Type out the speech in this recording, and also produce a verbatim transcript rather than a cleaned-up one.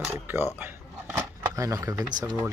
They've got Enoch and Vince are already.